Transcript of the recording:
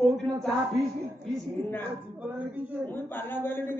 କୋଉଦିନ ଚା ପିଇସି ପିଇସି? ନା, ମୁଇଁ ପାଲା କହିଲେ।